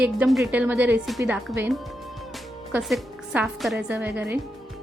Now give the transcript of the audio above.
एकदम डिटेलमध्ये रेसिपी दाखवेन कसे साफ करायचं वगैरे.